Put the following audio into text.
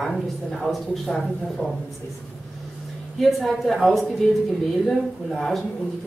Durch seine ausdrucksstarken Performances. Hier zeigt er ausgewählte Gemälde, Collagen und die